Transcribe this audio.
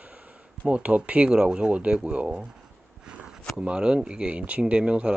뭐 the pig라고 적어도 되고요. 그 말은 이게 인칭 대명사라.